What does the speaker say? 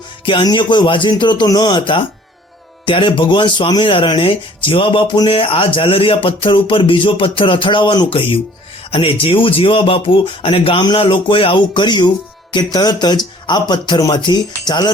કે અન્ય કોઈ વાજિંત્રો તો ન હતા. ત્યારે ભગવાન સ્વામિનારાયણે જીવા બાપુને આ ઝાલરિયા પથ્થર ઉપર બીજો પથ્થર અથડાવવાનું કહ્યું અને જેવું જીવા બાપુ અને ગામના લોકોએ આવું કર્યું કે તરત જ આ પથ્થરમાંથી ઝાલર.